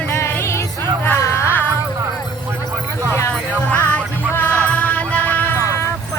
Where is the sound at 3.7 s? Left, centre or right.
Left.